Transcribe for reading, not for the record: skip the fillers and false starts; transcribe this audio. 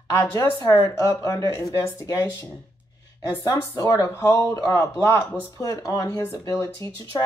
I just heard up under investigation, and some sort of hold or a block was put on his ability to travel.